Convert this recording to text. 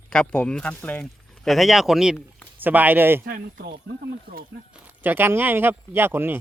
ครับผม คันแปลง แต่ถ้าหญ้าขนนี่สบายเลย ใช่มันกรอบมันก็มันกรอบนะ จัดการง่ายไหมครับหญ้าขนนี่